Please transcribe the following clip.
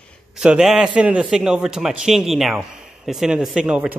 So that's sending the signal over to my Chingyi now. It's sending the signal over to